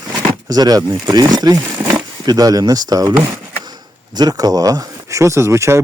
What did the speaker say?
Зарядний пристрій, педалі не ставлю, дзеркала. Що зазвичай